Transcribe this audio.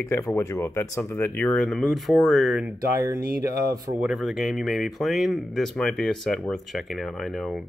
Take that for what you will. If that's something that you're in the mood for or in dire need of for whatever the game you may be playing, this might be a set worth checking out. I know